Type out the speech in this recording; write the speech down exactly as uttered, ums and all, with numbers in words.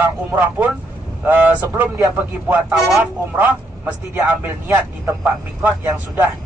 Umrah pun uh, sebelum dia pergi buat tawaf umrah, mesti dia ambil niat di tempat miqat yang sudah.